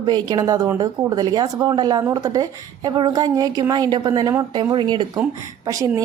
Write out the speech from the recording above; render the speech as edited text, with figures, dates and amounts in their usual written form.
ഉപയോഗിക്കണത്. അതുകൊണ്ട് കൂടുതൽ ഗ്യാസ് പോകണ്ടല്ലോ എന്ന് ഓർത്തിട്ട് എപ്പോഴും കഞ്ഞി വയ്ക്കുമ്പോൾ അതിന്റെ ഒപ്പം തന്നെ മുട്ടയും പുഴുങ്ങിയെടുക്കും. പക്ഷെ ഇന്ന്